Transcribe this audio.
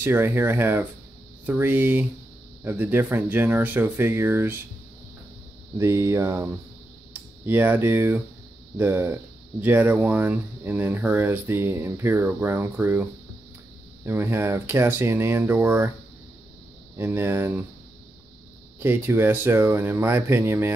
See right here, I have three of the different Jyn Erso figures. The Yadu, the Jedha one, and then her as the Imperial Ground Crew. Then we have Cassian Andor, and then K2SO. And in my opinion, man,